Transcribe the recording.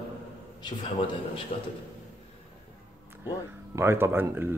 شوف حمادة هنا إيش كاتب. معي طبعا.